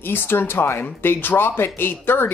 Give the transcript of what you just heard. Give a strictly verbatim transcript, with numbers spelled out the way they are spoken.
Eastern Time. They drop at eight thirty.